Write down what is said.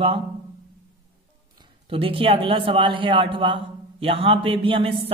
तो देखिए अगला सवाल है आठवां, यहाँ पे भी हमें।